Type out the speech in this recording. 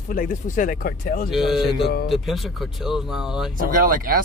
Like this fool said, like cartels or some shit, bro. The pimps are cartels now. Like, So we gotta like ask.